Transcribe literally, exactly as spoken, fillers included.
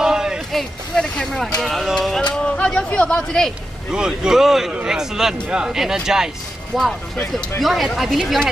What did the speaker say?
Hey, look at the camera. Yes. Hello. How do you feel about today? Good, good. Good, excellent, Yeah. energized. Wow, that's good. You all had, I believe you all had.